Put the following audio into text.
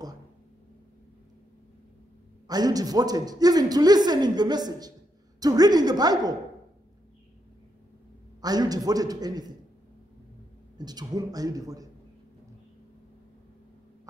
God? Are you devoted even to listening the message, to reading the Bible? Are you devoted to anything? And to whom are you devoted?